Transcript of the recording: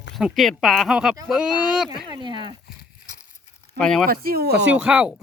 สังเกตปลาเฮาครับปื๊ด ปลาหยังวะ ปลาซิว ปลาซิวเข้า